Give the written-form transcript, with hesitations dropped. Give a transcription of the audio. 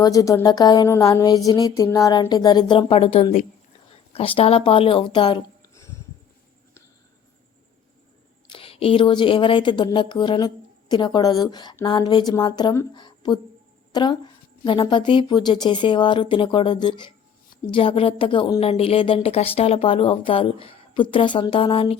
రోజు దొండకాయను నాన్ వెజ్ని తిన్నారంటే దరిద్రం పడుతుంది, కష్టాల పాలు అవుతారు. ఈరోజు ఎవరైతే దొండకూరను తినకూడదు. నాన్ వెజ్ మాత్రం పుత్ర గణపతి పూజ చేసేవారు తినకూడదు. జాగ్రత్తగా ఉండండి, లేదంటే కష్టాల పాలు అవుతారు. పుత్ర సంతానానికి.